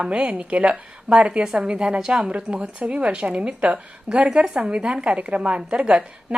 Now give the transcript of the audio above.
कांबळे यांनी केलं. भारतीय संविधानाच्या अमृत महोत्सवी वर्षानिमित्त घर घर संविधान कार्यक्रमाअंतर्गत.